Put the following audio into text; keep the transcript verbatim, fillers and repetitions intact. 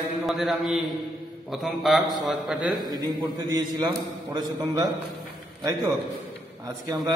তোমাদের আমি প্রথম পাঠ সহজ পাঠের রিডিং পড়তে দিয়েছিলাম, পড়েছো তোমরা, তাই তো? আজকে আমরা।